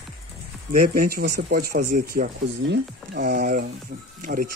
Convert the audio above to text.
De repente você pode fazer aqui a cozinha, a área de